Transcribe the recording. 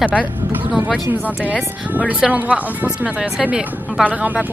Il n'y a pas beaucoup d'endroits qui nous intéressent. Moi, le seul endroit en France qui m'intéresserait, mais on parlerait en bas pour.